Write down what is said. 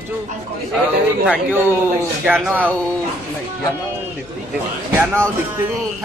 ଆଉ thank you ଜ୍ଞାନ ଆଉ ଦୀପ୍ତିକୁ।